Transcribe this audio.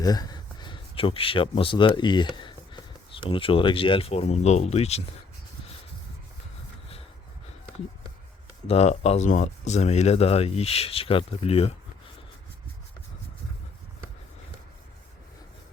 Çok iş yapması da iyi. Sonuç olarak jel formunda olduğu için daha az malzemeyle daha iyi iş çıkartabiliyor.